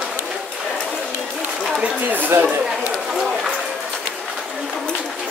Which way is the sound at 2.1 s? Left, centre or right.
Right.